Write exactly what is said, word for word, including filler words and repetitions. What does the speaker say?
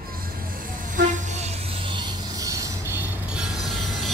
(no speech)